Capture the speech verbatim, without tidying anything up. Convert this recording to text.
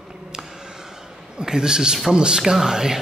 Okay, this is from the sky.